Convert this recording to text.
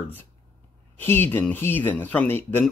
Hedon, heathen. It's from the